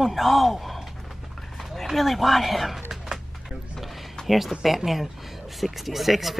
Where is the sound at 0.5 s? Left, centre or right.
Centre.